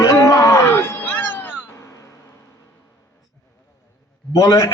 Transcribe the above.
বলে।